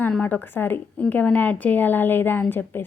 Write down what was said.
అనమాట ఒకసారి, ఇంకేమైనా యాడ్ చేయాలా లేదా అని చెప్పేసి.